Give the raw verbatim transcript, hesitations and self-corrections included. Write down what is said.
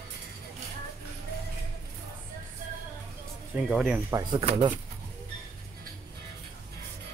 先搞点百事可乐。